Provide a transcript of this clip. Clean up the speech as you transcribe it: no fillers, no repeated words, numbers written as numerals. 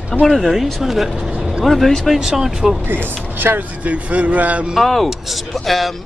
And what are these? What are these being signed for? Charity do for Oh.